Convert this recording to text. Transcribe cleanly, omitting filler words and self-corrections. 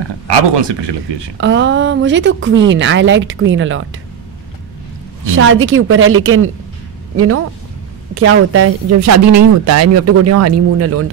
आपको कौन सी पिक्चर लगती है अच्छी? मुझे तो Queen, I liked Queen a lot. शादी के ऊपर है, लेकिन क्या होता है जब शादी नहीं होता है and you have to go to your honeymoon alone.